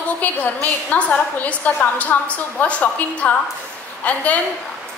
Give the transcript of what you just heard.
लोगों के घर में इतना सारा पुलिस का तामझाम, सो बहुत शॉकिंग था। And then